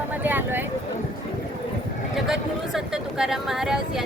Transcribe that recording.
मध्ये आलो आहे. जगद्गुरू संत तुकाराम महाराज.